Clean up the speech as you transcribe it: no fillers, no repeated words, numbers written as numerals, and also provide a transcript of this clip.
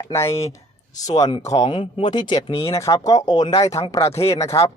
ในส่วนของงวดที่ 7 นี้นะครับ ก็โอนได้ทั้งประเทศนะครับ